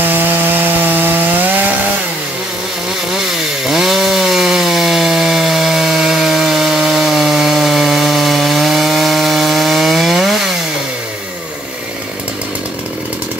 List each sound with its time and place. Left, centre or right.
0.0 s wood: right
3.6 s chainsaw: centre